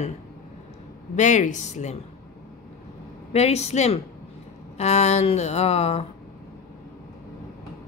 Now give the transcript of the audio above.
Very slim. Very slim. And